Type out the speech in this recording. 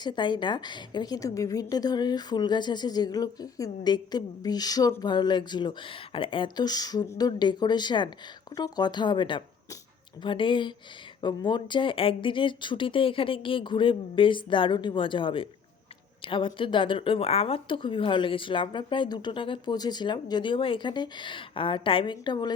তাই না, এখানে কিন্তু বিভিন্ন ধরনের ফুল গাছ আছে যেগুলোকে দেখতে ভীষণ ভালো লাগছিল। আর এত সুন্দর ডেকোরেশন, কোনো কথা হবে না। মানে মন চায় একদিনের ছুটিতে এখানে গিয়ে ঘুরে বেশ দারুণই মজা হবে। আমার তো খুবই ভালো লেগেছিলো। আমরা প্রায় 2টো নাগাদ পৌঁছেছিলাম, যদিও বা এখানে টাইমিংটা বলে।